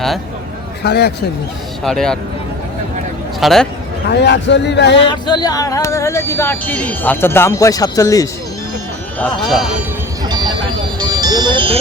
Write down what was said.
হ্যাঁ, 48.5। 8.5, সাড়ে 48.5 ভাই। 48, 8,000 হলে দিবে 38। আচ্ছা, দাম কয়? 47। আচ্ছা।